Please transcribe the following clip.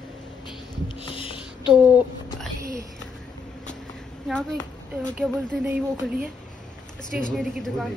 तो यहाँ पे क्या बोलते हैं, नई वो खुली है स्टेशनरी की दुकान।